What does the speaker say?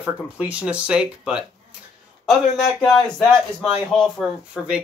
For completionist's sake, but other than that, guys, that is my haul for